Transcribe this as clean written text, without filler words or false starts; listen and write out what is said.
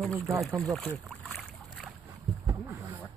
Guy comes up here.